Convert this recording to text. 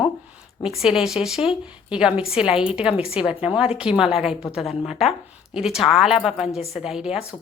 మిక్సీలో వేసేసి ఇక మిక్సీ లైట్గా మిక్సీ పట్టినాము, అది కీమాలాగా అయిపోతుంది అనమాట. ఇది చాలా బాగా పనిచేస్తుంది ఐడియా.